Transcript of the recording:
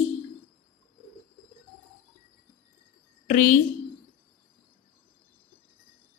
Tree.